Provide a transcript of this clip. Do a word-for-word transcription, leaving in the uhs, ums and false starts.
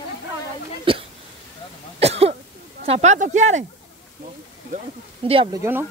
¿Zapatos quieren? No. Diablo, yo no.